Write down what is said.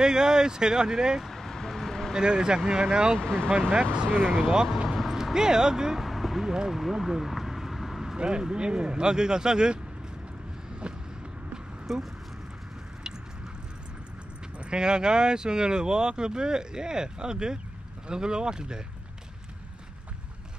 Hey guys, hey guys today. And it's happening right now. We're fun Max, we're gonna walk. Yeah, all good. We have rubber. Right, yeah. All good, guys, all good. Cool. Hanging out, guys. We're gonna walk a little bit. Yeah, all good. I'm gonna walk today.